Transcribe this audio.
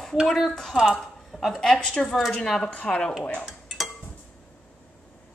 Quarter cup of extra virgin avocado oil.